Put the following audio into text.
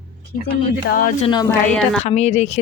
কি জানি দেওয়ার জন্য ভাইয়া গাড়িটা থামিয়ে রেখে।